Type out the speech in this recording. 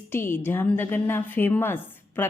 જામનગરના ફેમસ.